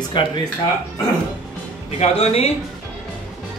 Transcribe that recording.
इसका ड्रेस था, दिखा दो नहीं।